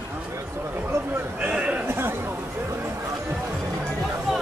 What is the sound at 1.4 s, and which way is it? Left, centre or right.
Speech, centre.